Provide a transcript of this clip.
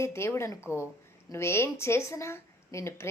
దేవుడు అనుకో, నువ్వేం చేసినా నిన్ను.